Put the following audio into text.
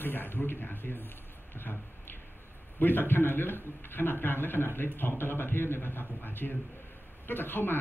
ขยายธุรกิจในอาเซียนนะครับ บริษัทขนาดเล็กขนาดกลางและขนาดเล็กของแต่ละประเทศในประชาคมอาเซียน ก็จะเข้ามา